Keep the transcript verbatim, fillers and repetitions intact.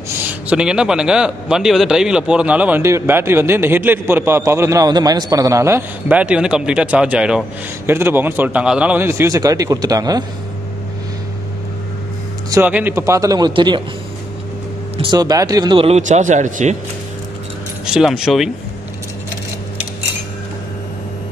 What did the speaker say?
So நீங்கள் என்ன பண்ணுங்கள், வண்டி வந்து டிரைவிங்கில் போகிறதுனால வண்டி பேட்டரி வந்து இந்த ஹெட்லைட் போகிற பவர் வந்து நான் வந்து மைனஸ் பண்ணதுனால பேட்டரி வந்து கம்ப்ளீட்டாக சார்ஜ் ஆகிடும், எடுத்துகிட்டு போங்கன்னு சொல்லிட்டாங்க. அதனால் வந்து இந்த ஃபியூஸை கழட்டி கொடுத்துட்டாங்க. ஸோ அகைன் இப்போ பார்த்தாலே உங்களுக்கு தெரியும். ஸோ பேட்டரி வந்து ஓரளவு சார்ஜ் ஆகிடுச்சு. Still I'm showing.